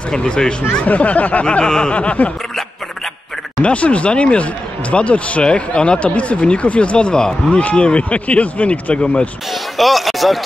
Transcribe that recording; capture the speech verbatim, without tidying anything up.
Conversations. Naszym zdaniem jest dwa do trzech, a na tablicy wyników jest dwa dwa. Nikt nie wie, jaki jest wynik tego meczu. O,